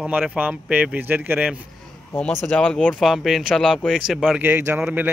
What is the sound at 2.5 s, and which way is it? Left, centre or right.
Speech, centre.